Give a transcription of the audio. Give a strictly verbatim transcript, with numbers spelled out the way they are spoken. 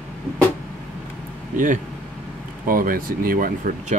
Yeah, while I've been sitting here waiting for it to charge.